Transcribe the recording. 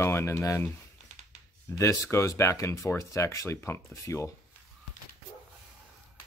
And then this goes back and forth to actually pump the fuel.